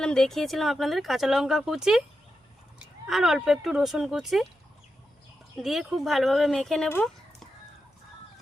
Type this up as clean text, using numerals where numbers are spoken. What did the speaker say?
দেখিয়েছিলাম আপনাদের কাঁচা লঙ্কা কুচি আর অল্প একটু রসুন কুচি দিয়ে খুব ভালোভাবে মেখে নেব।